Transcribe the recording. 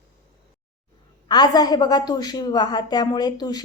आज आहे बघा तुळशी विवाह, त्यामुळे तुळशी.